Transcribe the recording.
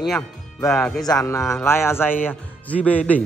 Anh em và cái dàn line dây JB đỉnh.